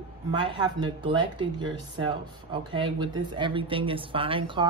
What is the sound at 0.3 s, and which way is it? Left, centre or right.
Speech, centre.